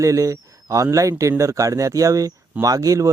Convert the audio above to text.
Online tender काढण्यात यावे. मागील व.